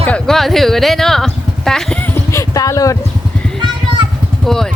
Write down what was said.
ก็ถือได้เนาะ ตาหลุด โอ้ย